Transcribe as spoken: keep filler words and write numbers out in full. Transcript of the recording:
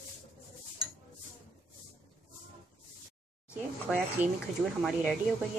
ये खोया क्रीमी खजूर हमारी रेडी हो गई है।